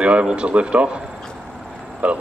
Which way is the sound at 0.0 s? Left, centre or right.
Right.